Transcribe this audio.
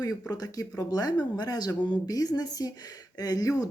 Про такі проблеми в мережевому бізнесі. Люди.